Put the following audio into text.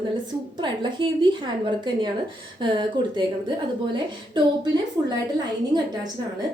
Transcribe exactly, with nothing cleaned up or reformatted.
നല്ല സൂപ്പർ ആയിട്ടുള്ള heavy hand work തന്നെയാണ് കൊടുത്തേക്കുന്നത്. അതുപോലെ ടോപ്പിന് ഫുള്ളായിട്ട് ലൈനിങ് അറ്റാച്ച്ഡ് ആണ്.